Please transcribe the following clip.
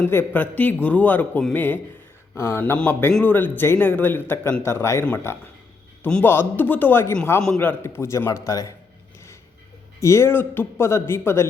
ಅಂದರೆ ಪ್ರತಿ ಗುರುವಾರಕ್ಕೊಮ್ಮೆ ನಮ್ಮ ಬೆಂಗಳೂರಲ್ಲಿ ಜಯನಗರದಲ್ಲಿರ್ತಕ್ಕಂಥ ರಾಯರ ಮಠ ತುಂಬ ಅದ್ಭುತವಾಗಿ ಮಹಾಮಂಗಳಾರತಿ ಪೂಜೆ ಮಾಡ್ತಾರೆ. 7 ತುಪ್ಪದ ದೀಪದಲ್ಲಿ.